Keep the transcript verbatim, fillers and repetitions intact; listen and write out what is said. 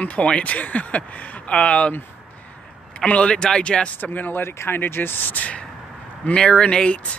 Point. um, I'm gonna let it digest. I'm gonna let it kinda just marinate.